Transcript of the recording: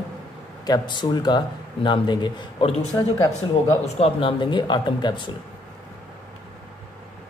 Capsule का नाम देंगे। और दूसरा जो कैप्सूल होगा उसको आप नाम देंगे आटम कैप्सूल।